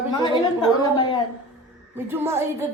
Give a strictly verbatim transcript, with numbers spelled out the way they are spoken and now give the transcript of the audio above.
Mga ilang taon na ba yan? Medyo maedad.